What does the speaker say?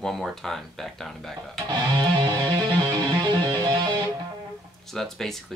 One more time, back down and back up. So that's basically